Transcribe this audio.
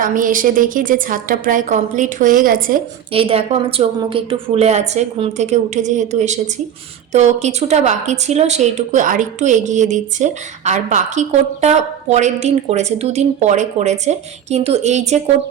আমি এসে দেখি যে ছাদটা প্রায় কমপ্লিট হয়ে গেছে। এই দেখো আমার চোখ মুখ একটু ফুলে আছে, ঘুম থেকে উঠে যেহেতু এসেছি। তো কিছুটা বাকি ছিল, সেইটুকু আরেকটু এগিয়ে দিচ্ছে। আর বাকি কোটটা পরের দিন করেছে, দুদিন পরে করেছে। কিন্তু এই যে কোট।